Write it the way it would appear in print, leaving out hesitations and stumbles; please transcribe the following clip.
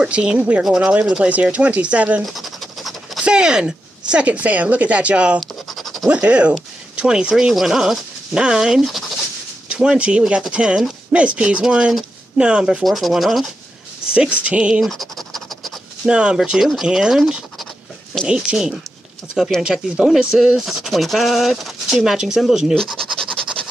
14. We are going all over the place here. 27. Fan! Second fan. Look at that, y'all. Woohoo! 23, one off. 9. 20. We got the 10. Miss P's 1. Number 4 for one off. 16. Number 2. And an 18. Let's go up here and check these bonuses. 25. Two matching symbols. Nope.